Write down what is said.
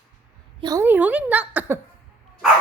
양이 여기 있나?